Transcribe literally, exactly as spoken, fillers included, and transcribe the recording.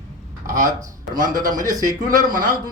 आज धर्मांधता म्हणजे सेक्युलर म्हणाल तुम्ही.